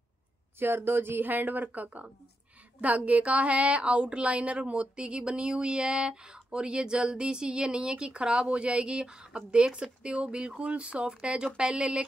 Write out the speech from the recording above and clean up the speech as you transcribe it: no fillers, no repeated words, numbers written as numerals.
जरदोजी handwork का काम धागे का है, आउटलाइनर मोती की बनी हुई है और ये जल्दी सी ये नहीं है कि खराब हो जाएगी। अब देख सकते हो बिल्कुल सॉफ्ट है। जो पहले ले।